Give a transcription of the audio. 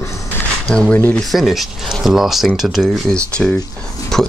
And we're nearly finished. The last thing to do is to put